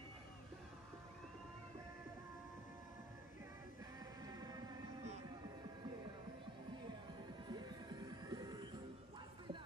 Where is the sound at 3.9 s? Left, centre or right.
Centre.